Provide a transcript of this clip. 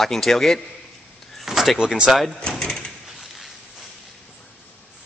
Locking tailgate. Let's take a look inside.